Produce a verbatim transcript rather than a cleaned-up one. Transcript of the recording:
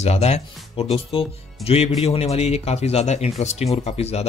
ज़्यादा है। और दोस्तों जो ये वीडियो होने वाली है ये काफ़ी ज़्यादा इंटरेस्टिंग और काफ़ी ज़्यादा।